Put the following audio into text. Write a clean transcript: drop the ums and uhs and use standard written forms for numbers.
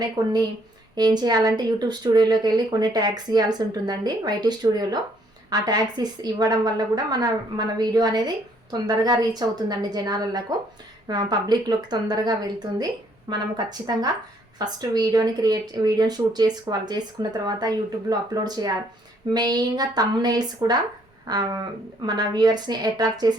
కొన్ని ఏం చేయాలంటే యూట్యూబ్ స్టూడియోలోకి వెళ్ళి కొన్ని ట్యాగ్స్ ఇవ్వాల్సి ఉంటుందండి వైటీ స్టూడియోలో. ఆ ట్యాగ్స్ ఇవ్వడం వల్ల కూడా మన వీడియో అనేది తొందరగా రీచ్ అవుతుందండి జనాలకు, పబ్లిక్లోకి తొందరగా వెళ్తుంది. మనం ఖచ్చితంగా ఫస్ట్ వీడియోని షూట్ చేసుకోవాలి. చేసుకున్న తర్వాత యూట్యూబ్లో అప్లోడ్ చేయాలి. మెయిన్గా థంబ్నెయిల్స్ కూడా మన వ్యూయర్స్ని అట్రాక్ట్ చేసే.